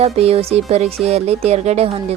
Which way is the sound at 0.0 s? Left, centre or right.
Centre.